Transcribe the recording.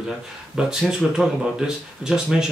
That. But since we're talking about this, I just mention.